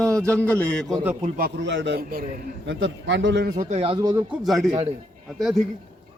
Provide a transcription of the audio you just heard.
जंगल आहे, कोणतं फुलपाखरू गार्डन, नंतर पांडवलेणी स्वतः आहे, आजूबाजूला खूप झाडी आहे. झाडे. आणि त्या ठिकाणी.